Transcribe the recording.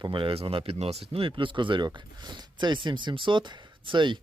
Помиляюсь, вона підносить. Ну і плюс козирьок. Цей 7700, цей.